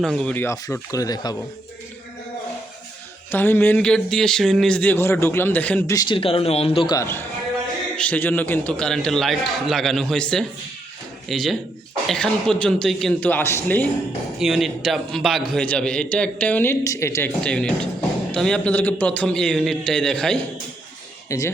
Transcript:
পূর্ণাঙ্গ video upload করে দেখাবো। তো আমি মেন গেট দিয়ে সিঁড়ির নিচ দিয়ে ঘরে ঢুকলাম। দেখেন বৃষ্টির কারণে অন্ধকার, সেজন্য কিন্তু কারেন্টের লাইট লাগানো হয়েছে। এই যে এখান পর্যন্তই কিন্তু আসলেই ইউনিটটা বাগ হয়ে যাবে। এটা একটা ইউনিট, এটা একটা ইউনিট। তো আমি আপনাদেরকে প্রথম এই ইউনিটটাই দেখাই। এই যে।